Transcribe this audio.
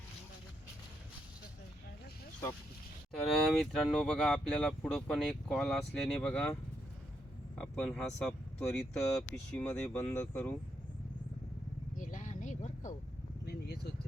Stop. तर मित्रांनो बघा, आपल्याला पुढं पण एक कॉल असल्याने बघा आपण हा साप त्वरित पिशवीमध्ये बंद करू. हे लहान आहे बरं का हो. नाही, हेच होते.